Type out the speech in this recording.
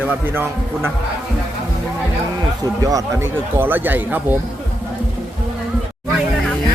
ว่าพี่น้องคุณนะ สุดยอด อันนี้คือกอละใหญ่ครับผม